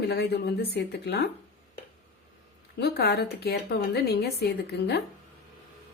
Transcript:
மிளகாய் தூள் வந்து சேர்த்துக்கலாம். உங்கள் காரத்துக்கு ஏற்ப வந்து நீங்கள் சேர்த்துக்குங்க.